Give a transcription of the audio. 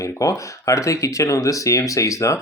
பண்ணியிருக்கோம். அடுத்து கிச்சன் வந்து சேம் சைஸ் தான்.